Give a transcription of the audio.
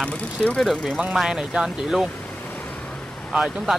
Một chút xíu cái đường Nguyễn Văn Mai này cho anh chị luôn. Rồi chúng ta.